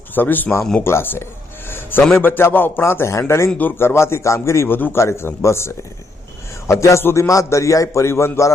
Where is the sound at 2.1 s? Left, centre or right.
Left.